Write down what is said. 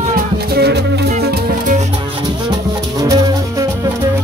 (no speech)